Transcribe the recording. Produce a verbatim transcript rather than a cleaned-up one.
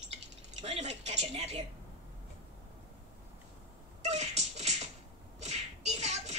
Mind if I catch a nap here? Enough!